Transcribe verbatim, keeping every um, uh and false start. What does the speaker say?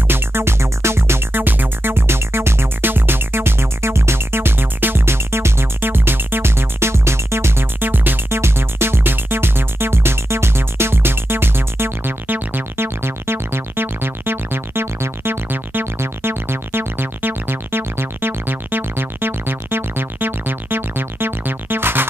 (no speech)